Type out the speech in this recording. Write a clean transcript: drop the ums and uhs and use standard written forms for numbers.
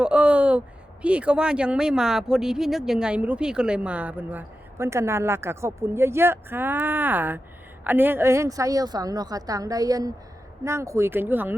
เออ พี่ก็ว่ายังไม่มา พอดีพี่นึกยังไงไม่รู้พี่ก็เลยมา เพิ่นว่า เพิ่นก็น่ารักค่ะ ขอบคุณเยอะๆ ค่ะ อันนี้แฮ่งไซเฮาฟังเนาะค่ะ ต่างได้อันนั่งคุยกันอยู่ข้าง